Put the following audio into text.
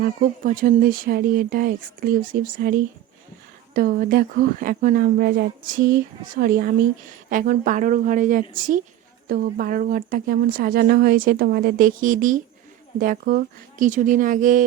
আমার খুব পছন্দের শাড়ি এটা, এক্সক্লুসিভ শাড়ি। তো দেখো এখন আমরা যাচ্ছি, সরি আমি এখন পারোর ঘরে যাচ্ছি। তো পারোর ঘরটা কেমন সাজানো হয়েছে তোমাদের দেখিয়ে দিই। দেখো কিছুদিন আগে।